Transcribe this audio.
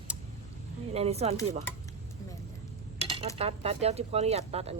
ในนี้ส่วนพี่บ่ แม่นจ้ะ ตัด ตัด ตัด เดี๋ยวทิพย์ขออนุญาตตัดอันนี้